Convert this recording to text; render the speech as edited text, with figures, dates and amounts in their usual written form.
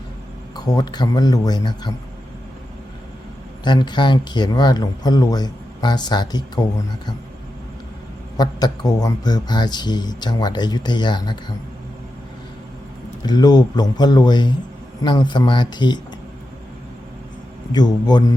โค้ดคำว่ารวยนะครับ ด้านข้างเขียนว่าหลวงพ่อรวยปาสาธิโกนะครับ วัดตะโกอำเภอภาชี จังหวัดอยุธยานะครับ เป็นรูปหลวงพ่อรวยนั่งสมาธิ อยู่บน